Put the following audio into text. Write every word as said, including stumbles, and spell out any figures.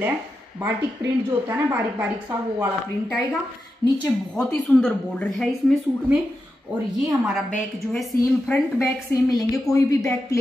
है। Batik print जो होता है ना बारीक बारीक सा, वो वाला प्रिंट आएगा। नीचे बहुत ही सुंदर बॉर्डर है इसमें सूट में। और ये हमारा बैक जो है same front back same मिलेंगे, कोई भी बैक।